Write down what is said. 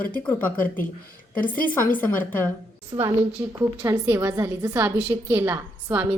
कृपा करतील. तर श्री स्वामी समर्थ. स्वामींची खूप छान सेवा झाली. जसं अभिषेक केला स्वामी.